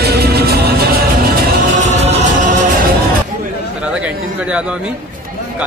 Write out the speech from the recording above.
तर आता कॅन्टीनकडे आलो आम्ही.